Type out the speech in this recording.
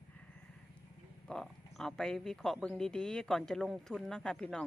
ก็เอาไปวิเคราะห์เบิ่งดีๆ ก่อนจะลงทุนเนาะค่ะพี่น้อง